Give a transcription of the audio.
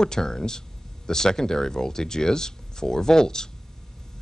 Turns, the secondary voltage is 4 volts.